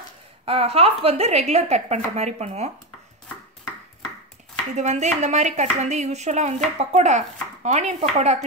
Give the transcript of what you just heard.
Half வந்து regular cut பண்ணுற மாதிரி பண்ணுவோம். இது வந்து இந்த மாதிரி கட் வந்து யூஸ்வலாக வந்து பக்கோடா, ஆனியன் பக்கோடாக்கெலாம்.